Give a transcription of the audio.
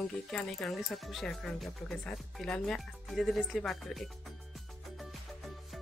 क्या नहीं करूँगी, सब कुछ शेयर करूँगी आप लोगों के साथ। फिलहाल मैं धीरे धीरे इसलिए बात कर।